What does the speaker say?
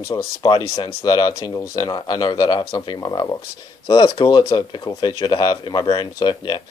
Sort of spidey sense that tingles, and I know that I have something in my mailbox. So that's cool. It's a cool feature to have in my brain. So yeah.